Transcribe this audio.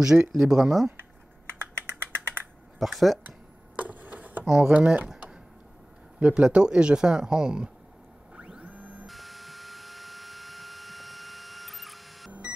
Bouger librement. Parfait. On remet le plateau et je fais un home.